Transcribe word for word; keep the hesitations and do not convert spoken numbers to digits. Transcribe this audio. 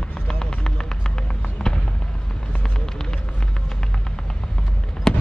Daar wel zien loopt. Het is zoveel licht.